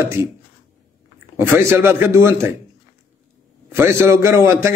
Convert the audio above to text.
Tihiin. Faysal baad ka duwan tahay. Faysaloo Garow waan.